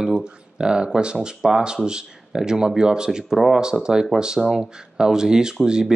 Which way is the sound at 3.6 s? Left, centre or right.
Centre.